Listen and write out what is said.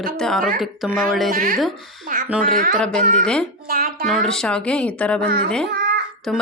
ಇರುತ್ತೆ, ಆರೋಗ್ಯಕ್ಕೆ ತುಂಬ ಒಳ್ಳೆಯದ್ರಿ ಇದು. ನೋಡ್ರಿ, ಈ ಥರ ಬೆಂದಿದೆ ನೋಡ್ರಿ, ಶಾವಿಗೆ ಈ ಥರ ಬಂದಿದೆ. ತುಂಬ.